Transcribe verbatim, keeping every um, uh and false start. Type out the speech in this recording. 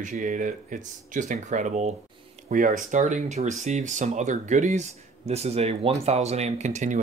Appreciate it. It's just incredible. We are starting to receive some other goodies. This is a one thousand amp continuous.